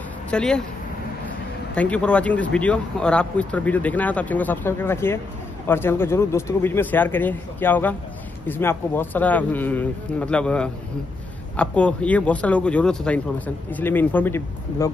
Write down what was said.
चलिए, thank you for watching this video. और आपको इस तरह वीडियो देखना है तो आप चैनल को सब्सक्राइब कर रखिए और चैनल को जरूर दोस्तों के बीच में शेयर करिए। क्या होगा इसमें आपको बहुत सारा मतलब आपको ये बहुत सारे लोगों को जरूरत होता है इन्फॉर्मेशन, इसलिए मैं इन्फॉर्मेटिव ब्लॉग।